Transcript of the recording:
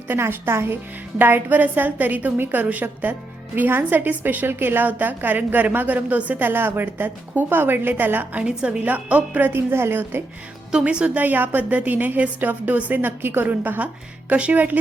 नाश्ता आहे. डाएटवर असाल तरी तुम्ही करू शकतात. विहानसाठी स्पेशल केला होता, कारण गरमागरम डोसे त्याला आवडतात. खूप आवडले त्याला आणि चवीला अप्रतिम झाले होते. तुम्ही सुद्धा या पद्धतीने हे स्टफ डोसे नक्की करून पहा. कशी वाटली?